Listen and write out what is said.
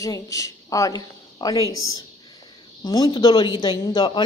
Gente, olha, olha isso. Muito dolorido ainda, ó.